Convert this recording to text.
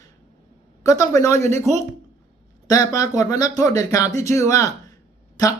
ก็ต้องไปนอนอยู่ในคุก แต่ปรากฏว่านักโทษเด็ดขาดที่ชื่อว่า